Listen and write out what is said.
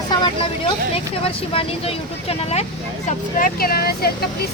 कसा वाटला video? Snake favour Shivani जो यूट्यूब चॅनल आहे, सबस्क्राईब केला नसेल तर प्लीज.